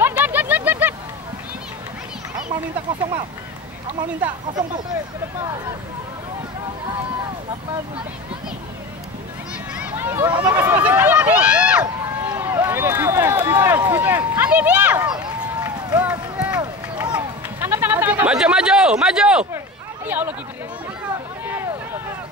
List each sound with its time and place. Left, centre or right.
0.0 s vehicle: centre
4.2 s speech: centre
9.8 s speech: centre
10.3 s speech: centre
10.6 s speech: centre
15.0 s run: centre
16.0 s run: centre
17.6 s speech: centre